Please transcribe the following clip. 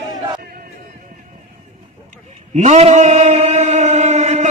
نعرہ۔